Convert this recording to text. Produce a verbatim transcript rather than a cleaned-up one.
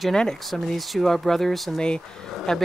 Genetics. I mean, these two are brothers, and they have